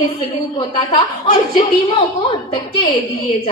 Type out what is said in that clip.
सलूक होता था और यतीमों को धक्के दिए।